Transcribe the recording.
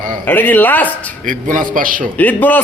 এটা কি last? Eid bonus 500। Eid bonus.